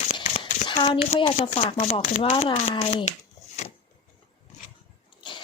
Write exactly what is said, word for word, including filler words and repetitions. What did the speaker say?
เช้านี้เขาอยากจะฝากมาบอกคุณว่าอะไร